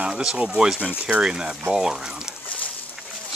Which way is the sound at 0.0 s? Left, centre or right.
Centre.